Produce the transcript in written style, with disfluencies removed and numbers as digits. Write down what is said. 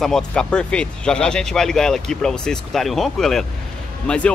Essa moto ficar perfeita. Já já a gente vai ligar ela aqui pra vocês escutarem o ronco, galera. Mas eu